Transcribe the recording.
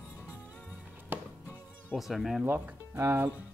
Also man lock.